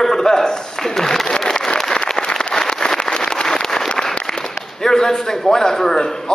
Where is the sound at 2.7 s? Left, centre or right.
Left.